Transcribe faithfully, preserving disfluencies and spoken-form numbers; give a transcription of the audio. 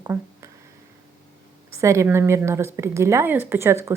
Все рівномірно розподіляю. Спочатку.